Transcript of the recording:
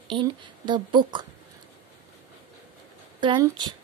In the book. Crunch.